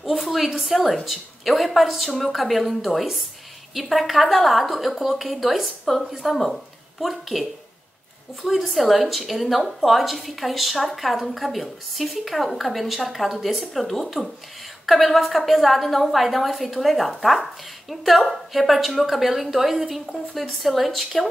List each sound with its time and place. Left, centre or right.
0.1 s a woman's voice: centre